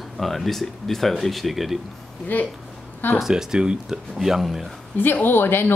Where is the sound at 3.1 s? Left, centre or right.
Centre.